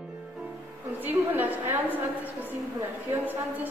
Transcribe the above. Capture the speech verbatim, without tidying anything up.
Um siebenhundertdreiundzwanzig bis siebenhundertvierundzwanzig.